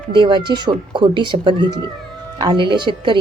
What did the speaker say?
देवाची खोटी शपथ घेतली. आलेले शेतकरी.